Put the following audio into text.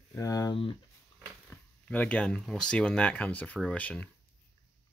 But again, we'll see when that comes to fruition.